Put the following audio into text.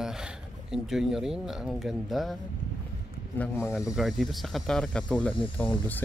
Enjoy nyo rin ang ganda ng mga lugar dito sa Qatar katulad nitong Lusail.